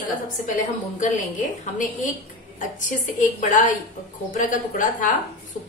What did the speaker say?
सबसे पहले हम भून कर लेंगे। हमने एक अच्छे से एक बड़ा खोपरा का टुकड़ा था।